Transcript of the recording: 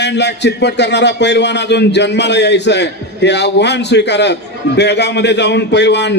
ला चितपट करणारा पैलवान अजून जन्माला यायचा आहे. हे आव्हान स्वीकारत बेळगावमध्ये जाऊन पैलवान.